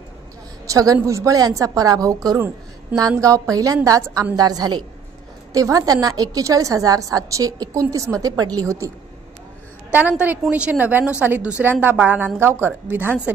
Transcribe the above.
छगन भुजबळ यांचा पराभव करून नांदगाव पहिल्यांदाच आमदार झाले. तेव्हा त्यांना 41,729 मते पडली होती. त्यानंतर 1999 साली दुसऱ्यांदा बाळा नांदगावकर विधानसभेत.